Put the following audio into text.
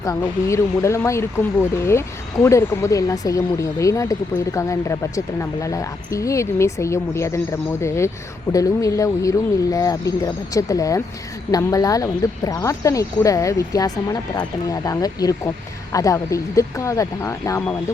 உயிரும் உடலுமாக இருக்கும்போதே கூட இருக்கும்போது எல்லாம் செய்ய முடியும். வெளிநாட்டுக்கு போயிருக்காங்கன்ற பட்சத்தில் நம்மளால் அப்பயே எதுவுமே செய்ய முடியாதுன்ற போது, உடலும் இல்லை உயிரும் இல்லை அப்படிங்கிற பட்சத்தில் நம்மளால் வந்து பிரார்த்தனை கூட வித்தியாசமான பிரார்த்தனையாக தாங்க இருக்கும். அதாவது இதுக்காக தான் நாம் வந்து.